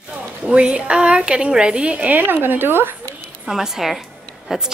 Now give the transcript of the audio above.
We are getting ready and I'm gonna do Mama's hair. Let's